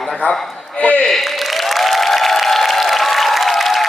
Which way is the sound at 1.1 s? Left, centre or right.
Centre.